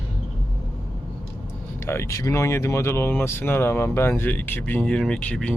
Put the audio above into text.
Ya 2017 model olmasına rağmen bence 2020-2000.